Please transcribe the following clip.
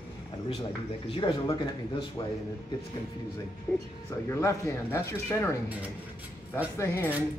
And the reason I do that, because you guys are looking at me this way and it gets confusing. So your left hand, that's your centering hand. That's the hand.